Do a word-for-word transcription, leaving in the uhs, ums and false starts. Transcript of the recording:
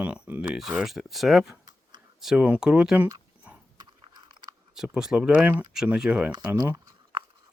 Ну, дивіться, бачите, цеп. Це вам крутим. Це послабляємо чи натягаємо. А ну.